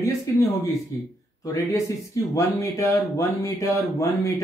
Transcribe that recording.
Radius कितनी होगी इसकी, तो रेडियस इसकी 1 metre 1 metre 1 metre.